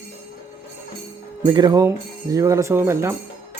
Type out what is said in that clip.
വിഗ്രഹവും ജീവകലശവുമെല്ലാം.